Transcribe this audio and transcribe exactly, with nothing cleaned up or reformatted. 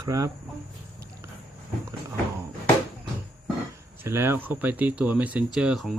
ครับ กดออก เสร็จแล้วเข้าไปที่ตัว Messenger ของ